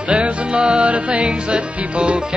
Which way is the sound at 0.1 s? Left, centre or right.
Right.